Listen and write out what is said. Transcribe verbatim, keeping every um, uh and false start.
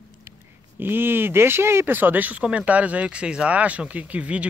E deixem aí, pessoal, deixem os comentários aí o que vocês acham, que, que vídeo.